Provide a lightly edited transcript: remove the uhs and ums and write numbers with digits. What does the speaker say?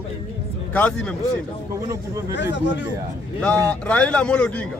Kazi imemshinda. Na Raila Amolo Odinga.